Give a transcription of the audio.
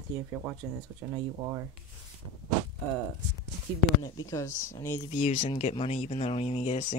If you're watching this, which I know you are, keep doing it because I need the views and get money, even though I don't even get a single.